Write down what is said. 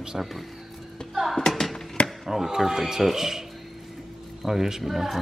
Separate. I don't really care if they touch. Oh yeah, it should be no problem.